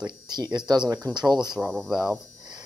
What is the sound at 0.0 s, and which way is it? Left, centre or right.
Speech, right.